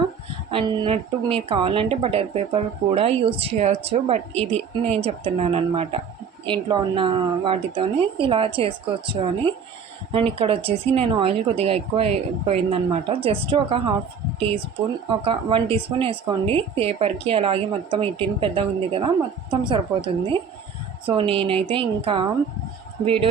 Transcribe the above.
అన్నట్టు మీరు కావాలంటే బటర్ పేపర్ కూడా యూస్ చేయొచ్చు, బట్ ఇది నేను చెప్తున్నాను అనమాట, ఇంట్లో ఉన్న వాటితోనే ఇలా చేసుకోవచ్చు అని. అండ్ ఇక్కడ వచ్చేసి నేను ఆయిల్ కొద్దిగా ఎక్కువ అయిపోయిందనమాట. జస్ట్ ఒక half tea spoon, ఒక 1 టీ స్పూన్ వేసుకోండి పేపర్కి. అలాగే మొత్తం ఈ టిన్ పెద్దగా ఉంది కదా, మొత్తం సరిపోతుంది. సో నేనైతే ఇంకా వీడియో.